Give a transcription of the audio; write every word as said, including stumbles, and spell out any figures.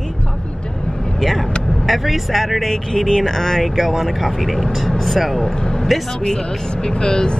Coffee date. Yeah. Every Saturday, Katie and I go on a coffee date. So this week us because